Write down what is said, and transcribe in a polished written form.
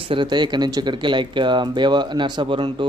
తిరుగుతాయి ఇక్కడ నుంచి ఇక్కడికి. Like Narsapuram to